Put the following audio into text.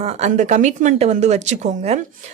அந்த கமிட்மெண்ட்டை வந்து வச்சுக்கோங்க.